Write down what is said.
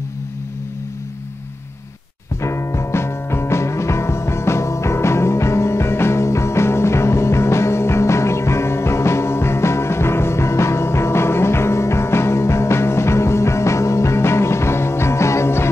The dead don't.